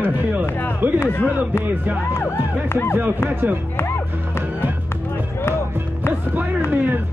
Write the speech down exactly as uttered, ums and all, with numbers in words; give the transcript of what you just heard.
Gonna feel it. Look at this rhythm Dave's got. Catch him, Joe. Catch him. The Spider-Man.